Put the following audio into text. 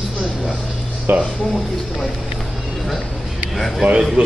Tá. Como que isso vai? Vai as duas.